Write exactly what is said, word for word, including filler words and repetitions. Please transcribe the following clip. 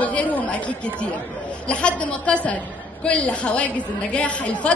وغيرهم أكيد كتير، لحد ما كسر كل حواجز النجاح الفترة.